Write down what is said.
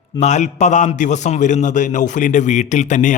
40-ാം ദിവസം വരുന്നത് നൗഫലിന്റെ വീട്ടിൽ തന്നെയാണ്.